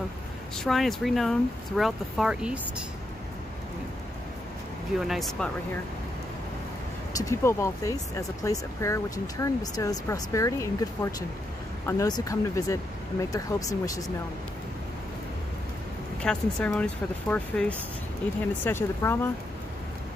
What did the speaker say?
Shrine is renowned throughout the Far East. View a nice spot right here. To people of all faiths as a place of prayer, which in turn bestows prosperity and good fortune on those who come to visit and make their hopes and wishes known. The casting ceremonies for the four-faced, eight-handed statue of the Brahma.